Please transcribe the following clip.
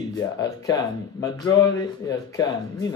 Arcani maggiori e arcani minori.